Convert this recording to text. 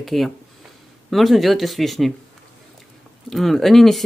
Такие. Можно делать и с вишней. Они не